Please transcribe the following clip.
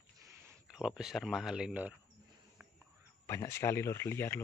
Kalau besar mahal ini lur. Banyak sekali lur, liar lur.